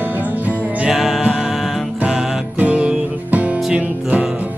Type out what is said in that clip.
Yang aku cinta.